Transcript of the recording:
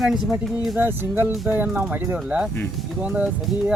ಅನಿಸಿ ಮಟ್ಟಿಗೆ ಇದು ಸಿಂಗಲ್ದ ಏನು ನಾವು ಮಾಡಿದೇವಲ್ಲ, ಇದೊಂದು ಸರಿ.